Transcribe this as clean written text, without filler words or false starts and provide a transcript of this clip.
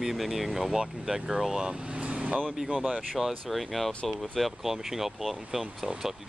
Me meaning a Walking Dead girl. I'm gonna be going by a Shaw's right now, so if they have a claw machine, I'll pull out and film. So I'll talk to you.